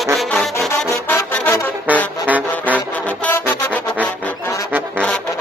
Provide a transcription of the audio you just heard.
(no speech)